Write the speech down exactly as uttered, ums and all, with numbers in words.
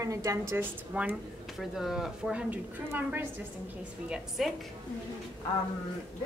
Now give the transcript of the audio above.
And a dentist, one for the four hundred crew members, just in case we get sick. Um,